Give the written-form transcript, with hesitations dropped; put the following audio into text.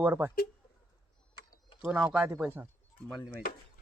वर पाय. तो नाव काय ते पैसा? मला नाही माहिती.